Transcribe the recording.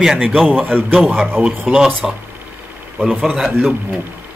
يعني الجوهر أو الخلاصة، والمفردها اللب.